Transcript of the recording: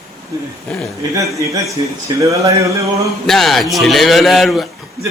হ্যাঁ। এটা ছেলেবেলায় হলে বরং না, ছেলেবেলার। যে।